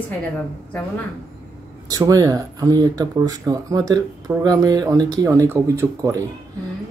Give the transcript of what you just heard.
ছাইড়া যাবো না। সুমাইয়া, আমি একটা প্রশ্ন, আমাদের প্রোগ্রামে অনেকেই অনেক অভিযোগ করে।